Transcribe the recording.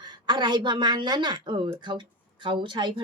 อะไรประมาณนั้นอ่ะ เออเขาใช้